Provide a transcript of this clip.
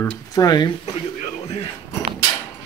Frame. Let me get the other one here.